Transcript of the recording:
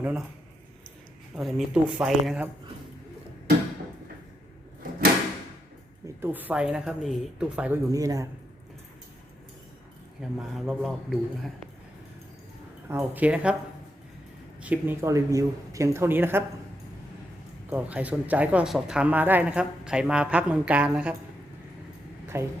แล้วเนาะ เราจะมีตู้ไฟนะครับ มีตู้ไฟนะครับ นี่ตู้ไฟก็อยู่นี่นะฮะ จะมารอบๆดูนะฮะ เอาโอเคนะครับ คลิปนี้ก็รีวิวเพียงเท่านี้นะครับ ก็ใครสนใจก็สอบถามมาได้นะครับ ใครมาพักเมืองกาญนะครับ ใคร